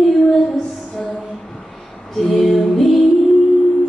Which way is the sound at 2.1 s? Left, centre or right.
Centre.